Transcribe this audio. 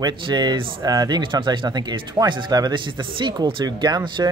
Which is, the English translation I think is twice as clever. This is the sequel to Ganz.